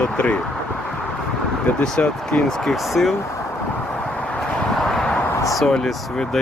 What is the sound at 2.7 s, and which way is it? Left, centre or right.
Speech, centre.